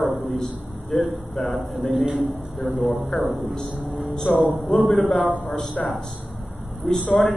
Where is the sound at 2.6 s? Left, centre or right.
Left.